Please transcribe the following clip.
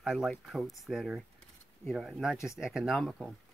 I like coats that are, you know, not just economical.